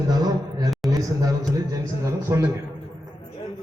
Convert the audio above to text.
இருந்தாலும், லேடிஸ் இருந்தாலும் சொல்லி, ஜென்ஸ் இருந்தாலும் சொல்லுங்க.